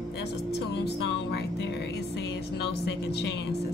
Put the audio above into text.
That's a tombstone right there. It says no second chances.